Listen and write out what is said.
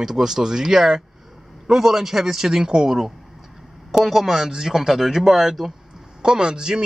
Muito gostoso de guiar, num volante revestido em couro, com comandos de computador de bordo, comandos de